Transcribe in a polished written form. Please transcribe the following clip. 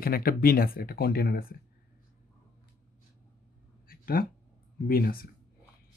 এখানে একটা বিন আছে, একটা কন্টেনার আছে, একটা বিন আছে।